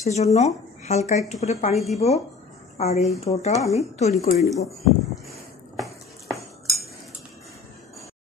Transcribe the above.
সেজন্য হালকা একটু করে পানি দিব আর এই ডোটা আমি তৈরি করে নিব।